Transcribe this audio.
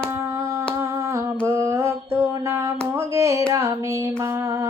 ભક્તોના મોગેરા મેમાં.